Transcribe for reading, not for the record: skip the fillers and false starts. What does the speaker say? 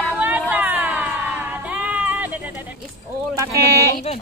Puasa. Pakai.